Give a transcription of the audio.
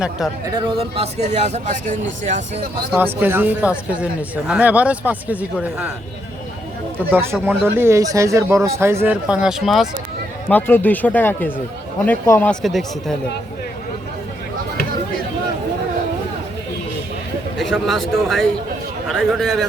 একটার? এটার ওজন 5 কেজি আছে, 5 কেজির নিচে আছে। 5 কেজি, 5 কেজির নিচে, মানে এভারেজ 5 কেজি করে। হ্যাঁ। তো দর্শক মণ্ডলী, এই সাইজের বড় সাইজের পাঙাশ মাছ মাত্র 200 টাকা কেজি, অনেক কম আজকে দেখছি তাহলে। এসব মাছ তো ভাই 250 টাকা।